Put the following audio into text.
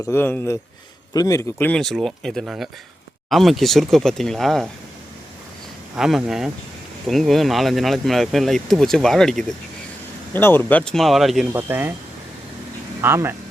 இந்த குளுமி இருக்குது, குளுமின்னு சொல்லுவோம் இது நாங்கள். ஆமைக்கு சுருக்க பார்த்தீங்களா? ஆமாங்க, தொங்கு 4-5 நாளைக்கு மேலே இருக்கும். இல்லை இத்து போச்சு, வாடை அடிக்குது. ஏன்னா ஒரு பேட்ஸ்மேனாக வாடை அடிக்குதுன்னு பார்த்தேன். ஆமாம்.